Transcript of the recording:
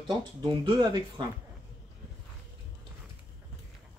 Tentes, dont deux avec frein.